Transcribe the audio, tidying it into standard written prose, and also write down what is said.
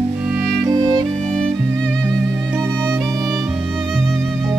(no speech)